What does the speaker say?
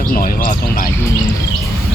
สักหน่อยว่าตรงไหนที่